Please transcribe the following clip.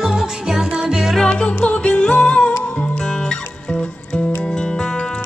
Я набираю глубину.